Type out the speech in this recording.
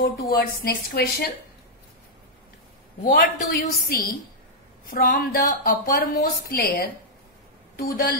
Go towards next question. What do you see from the uppermost layer to the